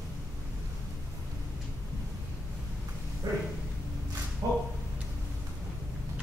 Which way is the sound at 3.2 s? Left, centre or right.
Right.